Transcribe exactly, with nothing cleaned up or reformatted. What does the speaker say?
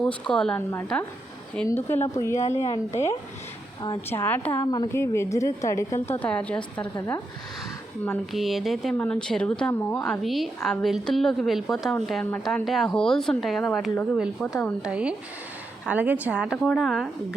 పూసుకోవాలన్నమాట. ఎందుకు ఇలా పుయ్యాలి అంటే చాట మనకి వెదురు తడికలతో తయారు చేస్తారు కదా, మనకి ఏదైతే మనం చెరుగుతామో అవి ఆ వెలుతుల్లోకి వెళ్ళిపోతూ ఉంటాయి అన్నమాట. అంటే ఆ హోల్స్ ఉంటాయి కదా, వాటిలోకి వెళ్ళిపోతూ ఉంటాయి. అలాగే చాట కూడా.